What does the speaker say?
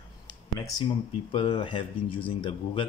Maximum people have been using the Google.